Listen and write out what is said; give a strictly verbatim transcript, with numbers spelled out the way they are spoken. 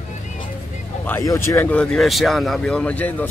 Ma io ci vengo da diversi anni, abito Magenta.